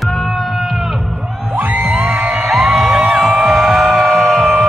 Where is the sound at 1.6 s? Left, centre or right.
Right.